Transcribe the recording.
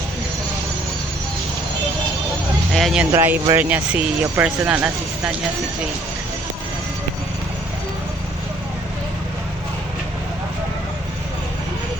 Ayan yung driver niya, yung personal assistant niya, si Jake.